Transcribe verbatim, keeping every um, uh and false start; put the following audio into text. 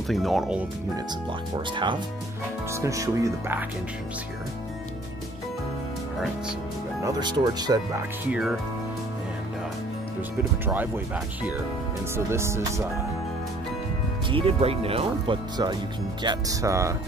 Something not all of the units at Blackforest have. I'm just gonna show you the back entrance here. All right, so we've got another storage shed back here, and uh, there's a bit of a driveway back here. And so this is uh, gated right now, but uh, you can get uh,